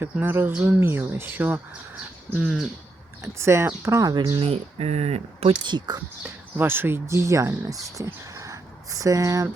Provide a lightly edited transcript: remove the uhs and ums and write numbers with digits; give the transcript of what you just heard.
Щоб ми розуміли, що це правильний потік вашої діяльності. Це